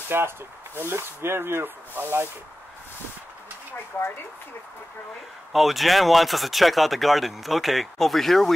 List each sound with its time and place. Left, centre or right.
0.1 s speech: right
5.5 s speech: centre